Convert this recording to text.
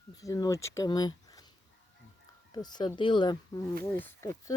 Дзвіночками посадила близько. Це.